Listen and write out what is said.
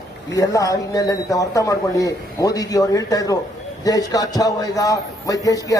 ಈ ಎಲ್ಲ ಹಿನ್ನೆಲೆಯಲ್ಲಿ ತಾವು ಅರ್ಥ ಮಾಡ್ಕೊಂಡು, ಮೋದಿಜಿ ಅವರು ಹೇಳ್ತಾ ಇದ್ರು, "देश का अच्छा होएगा, मैं देश के."